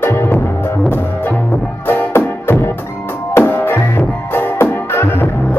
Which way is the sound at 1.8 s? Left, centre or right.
Left.